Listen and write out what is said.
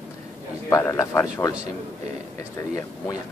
Y para Lafarge Holcim este día es muy especial.